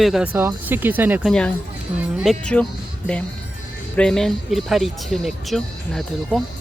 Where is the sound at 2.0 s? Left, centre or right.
Centre.